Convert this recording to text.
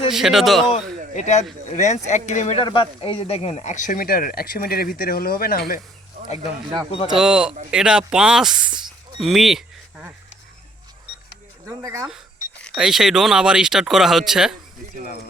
সেটা তো এটা range 1 kilometre, but এই যে দেখেন 100 মিটার, 100 মিটারের ভিতরে হলে হবে, না হলে একদম। তো এটা 5 মি। এই সেই ড্রোন আবার স্টার্ট করা হচ্ছে।